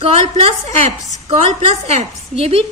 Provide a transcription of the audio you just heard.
Call plus apps, call plus apps, ये भी।